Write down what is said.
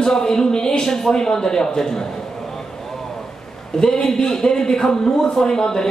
Of illumination for him on the Day of Judgment. They will become nur for him on the Day.